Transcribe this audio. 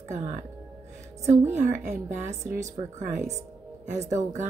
God. So we are ambassadors for Christ, as though